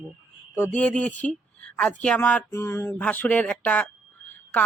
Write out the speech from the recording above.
তো দিয়ে দিয়েছি। আজকে আমার ভাসুরের একটা।